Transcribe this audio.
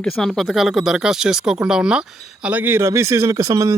కిసాన్ పథకాలకు దరఖాస్తు చేసుకోకుండా ఉన్నా, అలాగే ఈ రబీ సీజన్కు సంబంధించి.